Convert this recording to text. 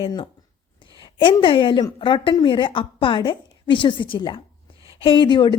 എന്തായാലും റൊട്ടൻമീറെ അപ്പാടെ വിശ്വസിച്ചില്ല. ഹെയ്തിയോട്.